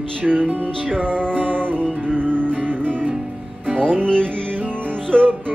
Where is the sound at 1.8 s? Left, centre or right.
Left.